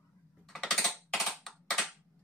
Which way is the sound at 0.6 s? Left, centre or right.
Centre.